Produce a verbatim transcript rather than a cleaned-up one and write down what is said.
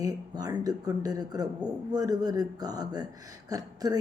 வாழ்ந்து கொண்டிருக்கிற ஒவ்வொருவருக்காக கர்த்தரை.